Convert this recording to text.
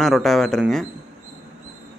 ரொட்டாவேட்டருங்க.